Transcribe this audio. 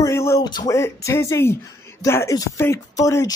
Little Tizzy, that is fake footage.